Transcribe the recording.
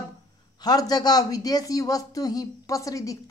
हर जगह विदेशी वस्तु ही पसरी दिखती।